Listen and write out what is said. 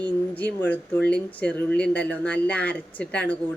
ഇഞ്ചിയും വെളുത്തുള്ളിയും ചെറുള്ളി ഉണ്ടല്ലോ, നല്ല അരച്ചിട്ടാണ്.